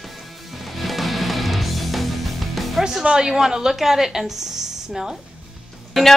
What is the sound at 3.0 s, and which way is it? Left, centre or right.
Speech, centre.